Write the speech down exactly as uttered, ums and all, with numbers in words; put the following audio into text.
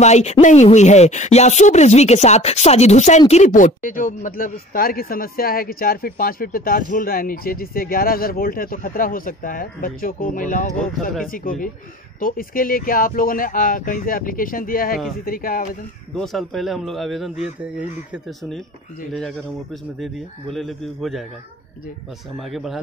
नहीं हुई है। यासूब रिजवी के साथ साजिद हुसैन की रिपोर्ट। ये जो मतलब तार की समस्या है कि चार फीट पाँच फीट पे तार झूल रहा है नीचे, जिससे ग्यारह हज़ार वोल्ट है तो खतरा हो सकता है बच्चों को, महिलाओं को, सब किसी को भी। तो इसके लिए क्या आप लोगों ने आ, कहीं से एप्लीकेशन दिया है, हाँ। किसी तरीके का आवेदन? दो साल पहले हम लोग आवेदन दिए थे, यही लिखे थे सुनील, ले जाकर हम ऑफिस में दे दिए, बोले ले कि हो जाएगा जी, बस हम आगे बढ़ा।